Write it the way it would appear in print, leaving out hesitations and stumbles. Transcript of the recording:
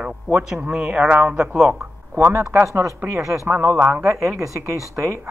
Watching me around the clock. Kuomet kas nors priešais mano langą elgiasi keistai.